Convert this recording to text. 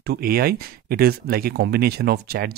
to AI. It is like a combination of